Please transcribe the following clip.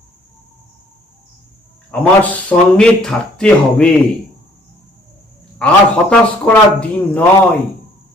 আমার সঙ্গে থাকতে হবে। আর হতাশ করার দিন নয়।